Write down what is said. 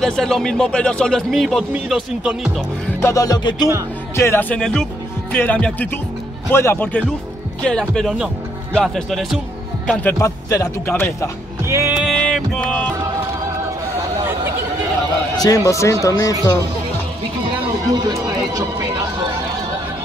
De ser lo mismo, pero solo es mi voz, mi sintonizo. Todo lo que tú quieras en el loop, fiera mi actitud, fuera porque luz quieras, pero no lo haces, tú eres un cáncer, pantera tu cabeza. ¡Tiempo! Chimbo sintonizo. Y tu gran orgullo está hecho pedazos.